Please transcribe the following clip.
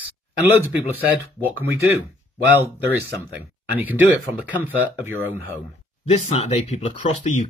And loads of people have said, what can we do? Well, there is something. And you can do it from the comfort of your own home. This Saturday, people across the